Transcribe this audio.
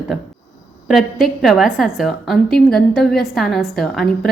प्रत्येक प्रवासाचं अंतिम गंतव्यस्थान असतं आणि.